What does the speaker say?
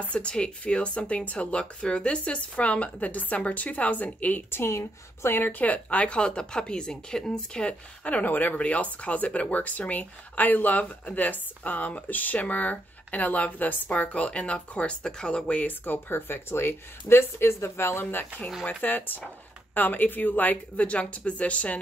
Acetate feel, something to look through. This is from the December 2018 planner kit. I call it the Puppies and Kittens kit. I don't know what everybody else calls it, but it works for me. I love this shimmer, and I love the sparkle, and of course the colorways go perfectly. This is the vellum that came with it. If you like the juxtaposition